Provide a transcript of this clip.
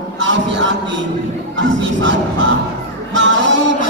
ʻAofiʻaki ʻa Sifa Fa. Mālō mo